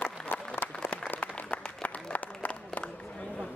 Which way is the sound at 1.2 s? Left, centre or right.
Left.